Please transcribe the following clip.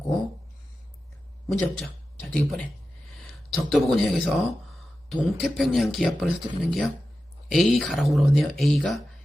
문제 없죠. 자, 디귿번에 적도 부근 해역에서 동태평양 기압분의 서태평양 기압 A가라고 물어봤네요. A가.